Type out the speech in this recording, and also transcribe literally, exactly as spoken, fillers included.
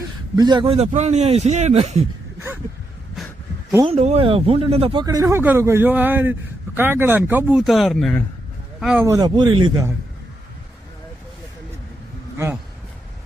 બીજા કોઈ તો પ્રાણી અહીં છે નહીં. ભૂંડ હોય, ભૂંડને તો પકડીને શું કરું કોઈ? જો આ કાગડા ને કબૂતર ને આવા બધા પૂરી લીધા. હા.